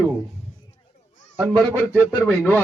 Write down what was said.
અને બરોબર ચેતર મહિનો.